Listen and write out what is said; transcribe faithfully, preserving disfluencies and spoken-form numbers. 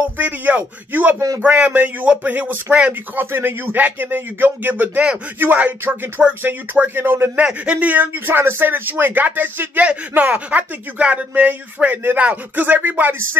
Video. You up on gram and you up in here with Scram. You coughing and you hacking and you don't give a damn. You out here twerking twerks and you twerking on the net. And then you trying to say that you ain't got that shit yet? Nah, I think you got it, man. You spreading it out. Because everybody's sick.